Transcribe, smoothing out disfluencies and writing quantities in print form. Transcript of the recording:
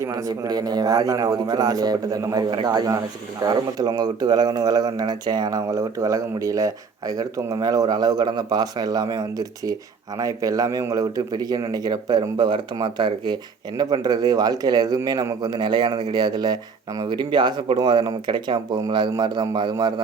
நீங்கள் இப்படி என்னை வேண்டாம்னு ஒதுக்கிறீங்களே அப்படிங்கிற மாதிரி வந்து ஆதி நினச்சிக்கிட்டு இருக்காரு. ஆரம்பத்தில் உங்களை விட்டு விலகணும் விலகணும்னு நினச்சேன், ஆனால் உங்களை விட்டு விலக முடியல. அதுக்கடுத்து உங்கள் மேலே ஒரு அளவு கடந்த பாசம் எல்லாமே வந்துருச்சு. ஆனால் இப்போ எல்லாமே உங்களை விட்டு பிரிக்கணும்னு நினைக்கிறப்ப ரொம்ப வருத்தமாக தான் இருக்குது. என்ன பண்ணுறது, வாழ்க்கையில் எதுவுமே நமக்கு வந்து நிலையானது கிடையாதுல்ல. நம்ம விரும்பி ஆசைப்படுவோம், அதை நமக்கு கிடைக்காம போகும்ல. அது மாதிரி தான்.